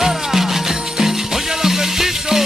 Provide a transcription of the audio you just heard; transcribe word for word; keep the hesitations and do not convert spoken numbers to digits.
Oye la Fertizo.